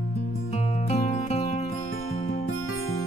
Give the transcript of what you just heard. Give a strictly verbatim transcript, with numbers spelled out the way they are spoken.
(no speech)